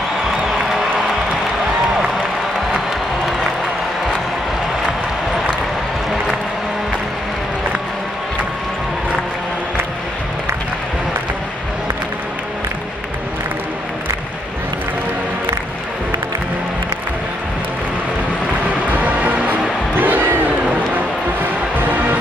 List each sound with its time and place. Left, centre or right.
18.9 s music: right
20.0 s crowd: right
21.7 s music: right